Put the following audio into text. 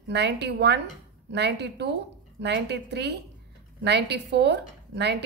91, 92, 93, 94, 95.